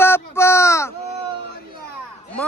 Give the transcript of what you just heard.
Bappa.